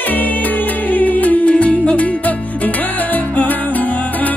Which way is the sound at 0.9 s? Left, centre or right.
Left.